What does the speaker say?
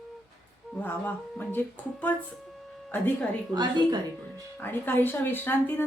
वा वा, म्हणजे खूपच अधिकारी पुरुष होते. अधिकारी पुरुष. आणि काहीशा विश्रांतीनंतर.